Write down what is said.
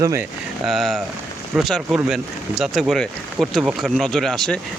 মাধ্যমে প্রচার করবেন, যাতে করে কর্তৃপক্ষের নজরে আসে।